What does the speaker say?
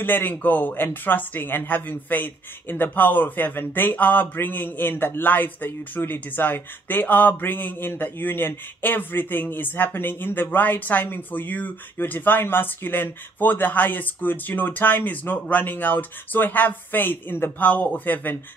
Letting go and trusting and having faith in the power of heaven. They are bringing in that life that you truly desire. They are bringing in that union. Everything is happening in the right timing for you, your divine masculine, for the highest good. You know, time is not running out. So have faith in the power of heaven.